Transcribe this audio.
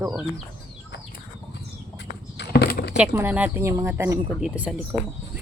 Doon. Check muna natin yung mga tanim ko dito sa likod.